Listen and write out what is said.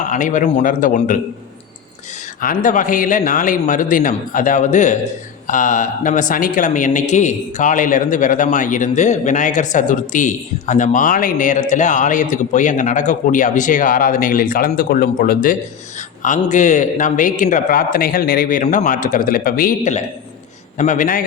அனைவரும் உணர்ந்த ஒன்று. அந்த வகையில் நாளை மறுதினம், அதாவது நம்ம சனிக்கிழமை அன்னைக்கு காலையிலேருந்து விரதமாக இருந்து விநாயகர் சதுர்த்தி அந்த மாலை நேரத்தில் ஆலயத்துக்கு போய் அங்கே நடக்கக்கூடிய அபிஷேக ஆராதனைகளில் கலந்து கொள்ளும் பொழுது அங்கு நாம் வைக்கின்ற பிரார்த்தனைகள் நிறைவேறும்னா மாற்றுக்கருத்தில். இப்போ வீட்டில் நம்ம விநாயகர்